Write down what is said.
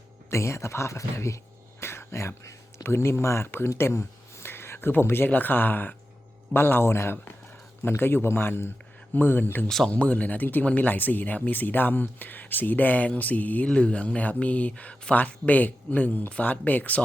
อย่างเงี้ยสภาพแบบนี้พี่ นะครับ พื้นนิ่มมากพื้นเต็ม คือผมไปเช็คราคา บ้านเรานะครับ มันก็อยู่ประมาณ10,000ถึง20,000เลยนะ จริง ๆ มันมีหลายสีนะครับ มีสีดำสีแดง สีเหลืองนะครับ มี Fast Break 1 Fast Break